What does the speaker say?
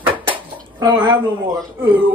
I don't have no more.